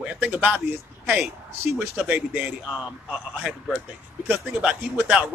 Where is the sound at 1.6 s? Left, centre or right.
Right.